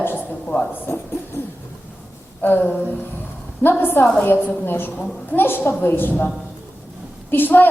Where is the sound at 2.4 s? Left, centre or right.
Left.